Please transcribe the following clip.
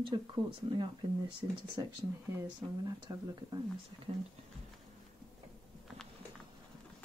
To have caught something up in this intersection here, so I'm going to have to have a look at that in a second.